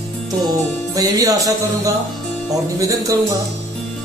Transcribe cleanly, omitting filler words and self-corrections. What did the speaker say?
तो मैं ये भी आशा करूंगा और निवेदन करूंगा।